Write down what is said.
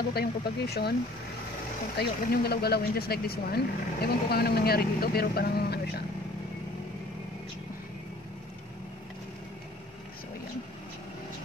Bago kayong propagation, huwag niyong galaw-galawin, just like this one. Ewan ko kung anong nangyari dito, pero parang ano siya. So, ayan.